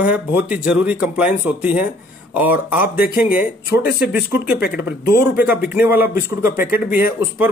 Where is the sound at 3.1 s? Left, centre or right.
Left.